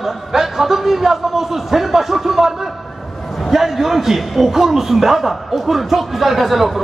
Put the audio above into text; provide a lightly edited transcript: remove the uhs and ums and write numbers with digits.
Ben kadın mıyım yazmam olsun? Senin başörtün var mı? Yani diyorum ki okur musun be adam? Okurum, çok güzel gazel okurum.